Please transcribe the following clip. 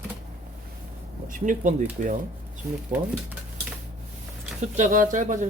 16번도 있고요. 16번. 숫자가 짧아질.